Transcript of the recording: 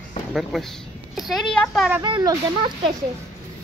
A ver, pues. Sería para ver los demás peces.